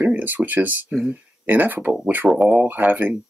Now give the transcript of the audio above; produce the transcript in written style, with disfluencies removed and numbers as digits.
Experience, which is ineffable, which we're all having.